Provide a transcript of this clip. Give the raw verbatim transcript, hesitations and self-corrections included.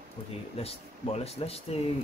What do you, let's well let's let's do.